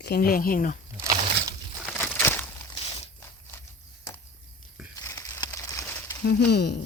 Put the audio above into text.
แข็งแรงแฮงเนาะ อื้อหือ